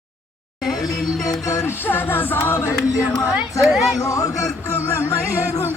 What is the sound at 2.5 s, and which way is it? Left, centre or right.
Music, left.